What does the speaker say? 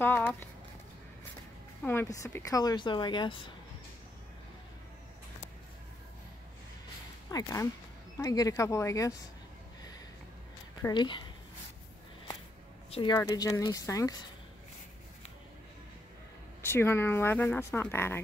Soft. Only Pacific colors though, I guess. I got 'em. I get a couple, I guess. Pretty. It's a yardage in these things. 211, that's not bad, I